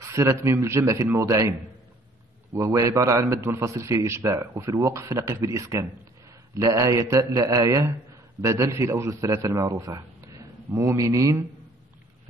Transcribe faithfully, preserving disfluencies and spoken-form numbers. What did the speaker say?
صلة ميم الجمع في الموضعين، وهو عبارة عن مد منفصل في الإشباع، وفي الوقف نقف بالإسكان. لا آية، لا آية بدل في الأوجه الثلاثة المعروفة. مؤمنين.